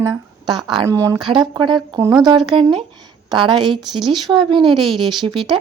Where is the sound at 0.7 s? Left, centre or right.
Centre.